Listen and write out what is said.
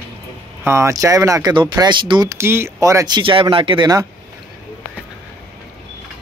हाँ, चाय बना के दो, फ्रेश दूध की और अच्छी चाय बना के देना।